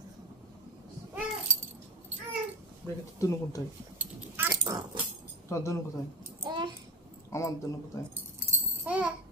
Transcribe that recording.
দুনু কোথায়? তোমার দুনু কোথায়? আমার দুনু কোথায়?